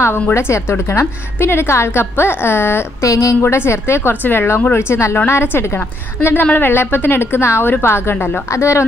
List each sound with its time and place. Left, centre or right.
0.0 s a woman's voice: left
3.0 s a woman's voice: left
3.4 s a woman's voice: left